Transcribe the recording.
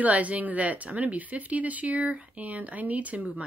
Realizing that I'm going to be 50 this year and I need to move my